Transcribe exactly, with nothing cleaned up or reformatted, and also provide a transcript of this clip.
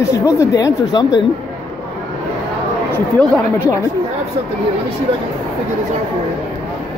She's supposed to dance or something. She feels animatronic. I have something here. Let me see if I can figure this out for you.